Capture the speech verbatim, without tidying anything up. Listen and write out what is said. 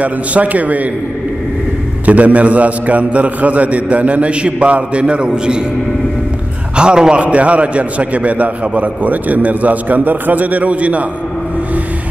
جلسه کې ویل چې د مرزا اسکندر ښځه دې دننه شي، بار دې نه روزي. هر وخت هره جلسه کې به دا خبره کوله چې مرزا اسکندر ښځه دې روزي نه.